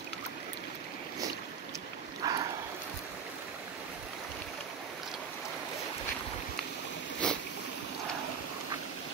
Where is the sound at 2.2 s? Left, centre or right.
Centre.